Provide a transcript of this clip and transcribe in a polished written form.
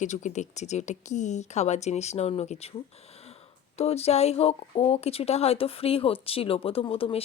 ঝুঁকে দেখছে যে ওটা কী খাবার জিনিস না অন্য কিছু। তো যাই হোক, ও কিছুটা হয়তো ফ্রি হচ্ছিল প্রথম প্রথম।